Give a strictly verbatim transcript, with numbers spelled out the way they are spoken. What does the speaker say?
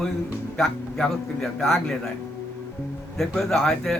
Bag ব্যাগত তুলে bag লে যায়, দেখবে যে হয়তো।